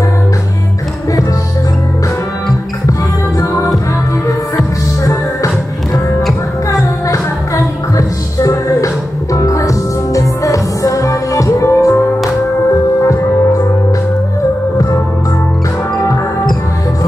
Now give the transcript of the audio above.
Connection. 그대로 너와 같은 affection. わからないばかり question. Question is this on you?